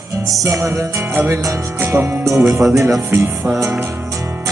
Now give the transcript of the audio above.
Samaranch, Havelange, Copa Mundo, UEFA de la FIFA.